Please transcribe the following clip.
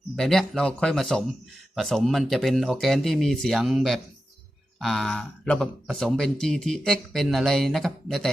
แบบเนี้ยเราค่อยมาผสมมันจะเป็นออร์แกนที่มีเสียงแบบ เราผสมเป็น GTX เป็นอะไรนะครับแล้วแต่